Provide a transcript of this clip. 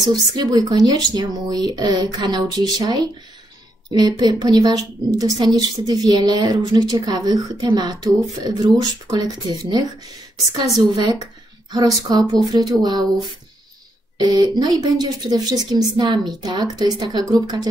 Subskrybuj koniecznie mój kanał dzisiaj, ponieważ dostaniesz wtedy wiele różnych ciekawych tematów, wróżb kolektywnych, wskazówek, horoskopów, rytuałów. No i będziesz przede wszystkim z nami, tak? To jest taka grupka.